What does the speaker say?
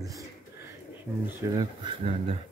Şimdi sıra kuşlarda.